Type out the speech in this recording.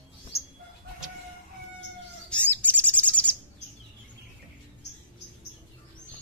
(no speech)